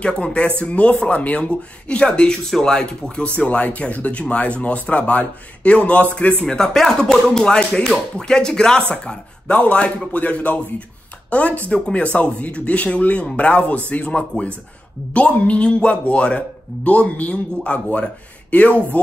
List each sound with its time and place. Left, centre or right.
0.0 s speech: left
6.4 s speech: centre